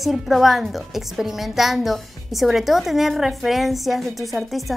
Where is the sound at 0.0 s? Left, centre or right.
Centre.